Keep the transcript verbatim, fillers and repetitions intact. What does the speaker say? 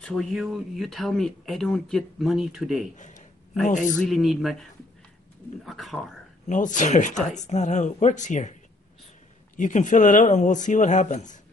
So you you tell me I don't get money today. I, I No, s- really need my a car. No, sir, that's not how it works here. You can fill it out and we'll see what happens.